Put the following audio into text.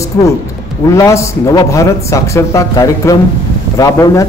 पुरस्कृत उल्हास नवभारत साक्षरता कार्यक्रम राबवण्यात.